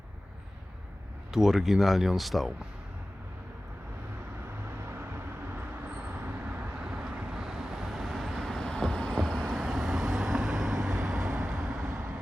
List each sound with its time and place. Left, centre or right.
1.3 s speech: centre
4.9 s vehicle: right; by 12.0 s centre